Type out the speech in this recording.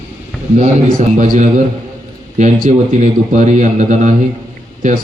संभाजीनगर यांच्या वतीने दुपारी अन्नदान आहे. त्या.